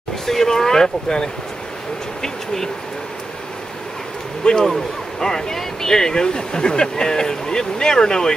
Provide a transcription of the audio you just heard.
You see him all right? Careful, Penny. Don't you pinch me. Wiggle. All right. There he goes. And you'd never know.